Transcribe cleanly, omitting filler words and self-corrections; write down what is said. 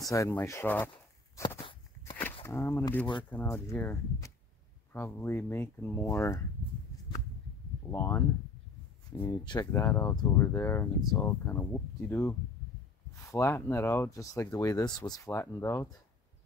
Inside my shop. I'm going to be working out here, probably making more lawn. You check that out over there, and it's all kind of whoop-de-doo. Flatten it out just like the way this was flattened out.